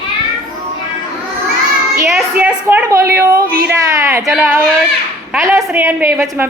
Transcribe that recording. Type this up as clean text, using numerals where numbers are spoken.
Yes, કોણ બોલ્યું? વીરા. ચલો, આવો. હાલો શ્રેયનભાઈ, વચમાં.